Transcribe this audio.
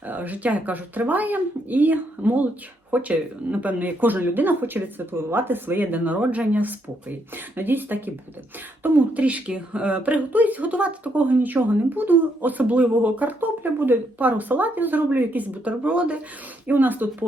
Життя, як кажуть, триває, і молодь хоче, напевно, кожна людина хоче відсвяткувати своє день народження в спокої. Надіюсь, так і буде. Тому трішки приготуюсь, готувати такого нічого не буду, особливого картопля буде, пару салатів зроблю, якісь бутерброди. І у нас тут.